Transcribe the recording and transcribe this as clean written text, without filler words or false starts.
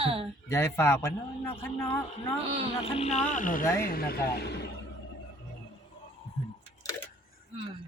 ยายฝากไปเนาะเนาะคะเนาะเนาะเนาะคะเนาะโลดได้นะก็ อืม